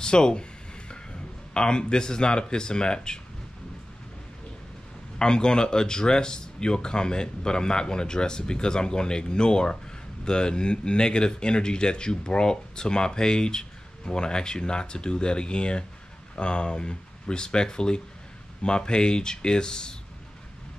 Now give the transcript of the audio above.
So, this is not a pissing match. I'm going to address your comment, but I'm not going to address it because I'm going to ignore the negative energy that you brought to my page. I'm going to ask you not to do that again. Respectfully, my page is